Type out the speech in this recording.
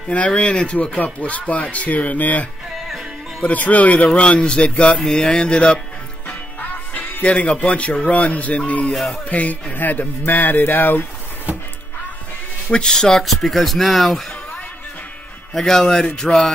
And I ran into a couple of spots here and there, but it's really the runs that got me. I ended up getting a bunch of runs in the paint and had to mat it out, which sucks because now I gotta let it dry.